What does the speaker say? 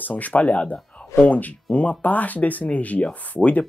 Espalhada, onde uma parte dessa energia foi